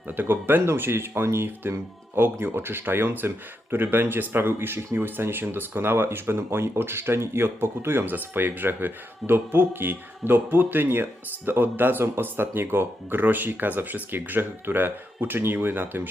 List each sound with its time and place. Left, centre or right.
0.1 s speech: right